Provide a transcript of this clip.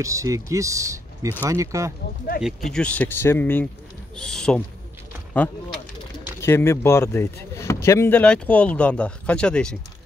1.8 механика, 280 000 сом. А? Кеми бар дейт. Кемин деле айтып коелу да анда. Канча дейсиң?